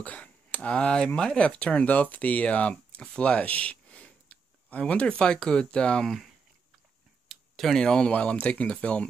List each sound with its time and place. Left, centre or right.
0.0 s speech: left
1.9 s speech: left
7.2 s tick-tock: centre
7.8 s speech: centre